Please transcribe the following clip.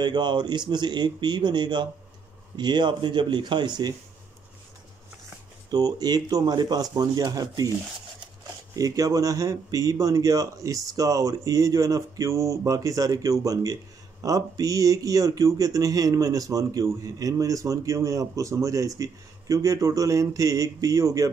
जाएगा और इसमें से एक P बनेगा। ये आपने जब लिखा इसे तो एक तो हमारे पास बन गया है P, एक क्या बना है P बन गया इसका, और ये जो है ना Q, बाकी सारे Q बन गए। अब P एक ही है और Q कितने हैं, n-1 Q है। n-1 Q है, आपको समझ आए इसकी, क्योंकि टोटल n थे, एक P हो गया।